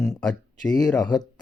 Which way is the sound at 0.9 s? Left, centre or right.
Centre.